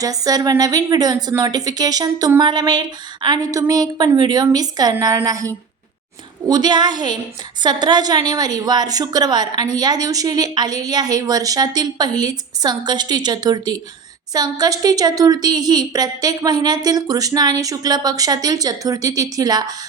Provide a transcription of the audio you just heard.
सर्व नवीन व्हिडिओंचं notification तुम्हाला मिळेल आणि तुम्ही एक पण व्हिडिओ मिस करणार नाही. उद्या आहे 17 जानेवारी, वार शुक्रवार आणि या दिवशी आलेली आहे वर्षातील पहिलीच संकष्टी चतुर्थी. संकष्टी चतुर्थी ही प्रत्येक महिन्यातील कृष्ण आणि शुक्ल पक्षातील चतुर्थी तिथीला.